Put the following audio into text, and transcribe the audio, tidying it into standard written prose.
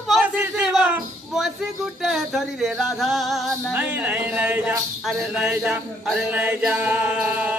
ବସିଥିବ ବଇଁଶୀ ଗୁଟେ ଧରି ରେ ରାଧା। ନାଇଁ, ନାଇଁ, ନାଇଁ ଯା, ଆରେ ନାଇଁ ଯା, ଆରେ ନାଇଁ ଯା।